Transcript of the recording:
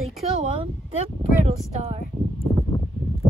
Cool one, the brittle star.